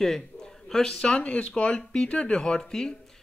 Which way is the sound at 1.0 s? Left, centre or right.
Left.